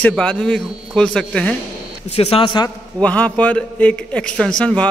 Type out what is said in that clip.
इसे बाद में भी खोल सकते हैं। उसके साथ साथ वहाँ पर एक एक्सपेंशन।